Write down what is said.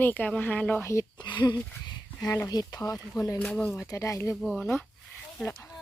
นี่ก็มาหาเลาะเห็ด หาเลาะเห็ดเพาะทุกคนเลยมาเบิ่งว่าจะได้หรือบ่เนาะ เลาะ